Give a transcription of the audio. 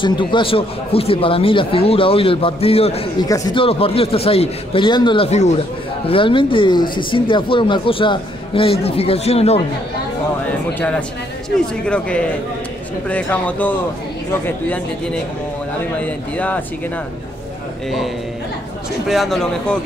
En tu caso, fuiste para mí la figura hoy del partido y casi todos los partidos estás ahí, peleando en la figura. Realmente se siente afuera una cosa, una identificación enorme. Oh, muchas gracias. Sí, creo que siempre dejamos todo. Creo que Estudiantes tiene como la misma identidad, así que nada. Siempre dando lo mejor.